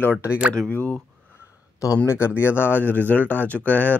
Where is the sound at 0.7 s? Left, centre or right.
Left.